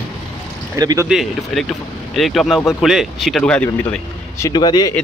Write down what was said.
এটা ভিতর দিয়ে এটা একটু আপনার উপর খুলে শীটটা ঢুকাই দিবেন ভিতরে। শীট ঢুকাই দিয়ে।